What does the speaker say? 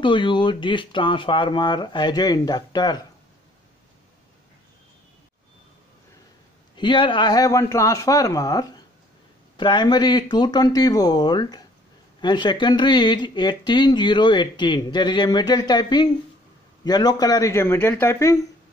To use this transformer as an inductor. Here I have one transformer, primary is 220 volt and secondary is 18018. There is a middle tapping, yellow color is a middle tapping.